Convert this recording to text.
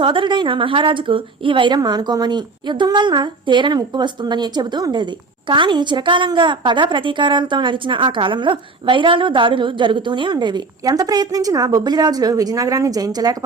సోదరుడైన మహారాజుకు ఈ వైరం మానుకోమని, యుద్ధం వలన తీరని ముప్పు వస్తుందని చెబుతూ ఉండేది. కానీ చిరకాలంగా పగ ప్రతీకారాలతో నడిచిన ఆ కాలంలో వైరాలు దాడులు జరుగుతూనే ఉండేవి. ఎంత ప్రయత్నించినా బొబ్బిలి రాజులు విజయనగరాన్ని జయించలేక.